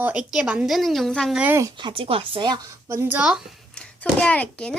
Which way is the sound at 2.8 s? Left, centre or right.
Right.